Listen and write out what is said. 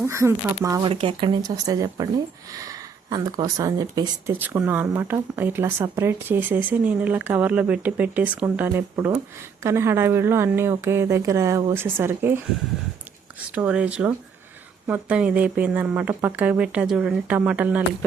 పాప మావాడికి ఎక్కడి నుంచి వస్తాయి చెప్పండి, అందుకోసం అని చెప్పేసి తెచ్చుకున్నాం అనమాట. ఇట్లా సపరేట్ చేసేసి నేను ఇలా కవర్లో పెట్టి పెట్టేసుకుంటాను ఎప్పుడు. కానీ హడావిడిలో అన్నీ ఒకే దగ్గర పోసేసరికి స్టోరేజ్లో మొత్తం ఇదైపోయింది అనమాట. పక్కకు పెట్టా చూడండి, టమాటాలు నలిగిపోయి.